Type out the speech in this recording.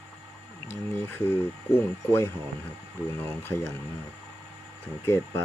อันนี้คือกุ้งกล้วยหอมครับ ดูน้องขยันมาก สังเกตปลา